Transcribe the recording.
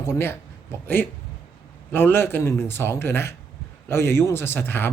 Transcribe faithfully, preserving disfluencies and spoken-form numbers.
คนเนี่ยบอกเอ้ย เราเลิกกันหนึ่งหนึ่งสองเถอะนะ เราอย่ายุ่งสถา